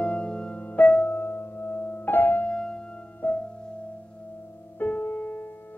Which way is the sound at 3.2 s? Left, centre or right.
Left.